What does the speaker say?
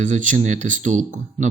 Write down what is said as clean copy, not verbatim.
Зачинити стулку.